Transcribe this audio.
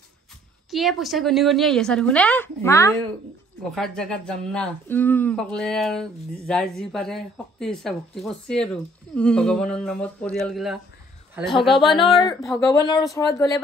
কিয়ে পইচা গণি গণি আহি আছা দেখোন এ মা? গোসাঁইৰ জেগাত যাম না, সকলোৱে আৰু যাই যি পাৰে শক্তি ইচ্ছা ভক্তি কৰছি আৰু ভগৱানৰ নামত পৰিয়ালগিলা ভালে। ভগৱানৰ ওচৰত গ'লে।